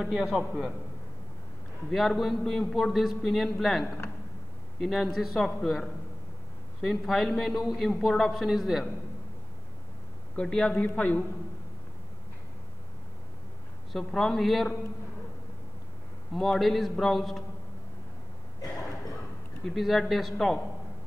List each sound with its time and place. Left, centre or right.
0.0 s a man's voice: centre
1.9 s a man's voice: centre
10.3 s a man's voice: centre
13.9 s a man's voice: centre
16.3 s a man's voice: centre
19.6 s a man's voice: centre